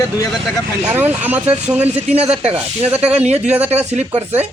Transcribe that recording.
2000 টাকা ফাইন। কারণ আমাদের সঙ্গে নিচে 3000 টাকা, 3000 টাকা নিয়ে 2000 টাকা স্লিপ করছে।